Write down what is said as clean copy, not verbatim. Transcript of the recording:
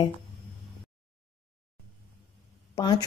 5।